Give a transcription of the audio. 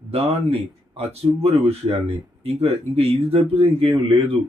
దాన్ని, ఆ చివరి విషయాన్ని, ఇంకా ఇది తప్పితే ఇంకేం లేదు.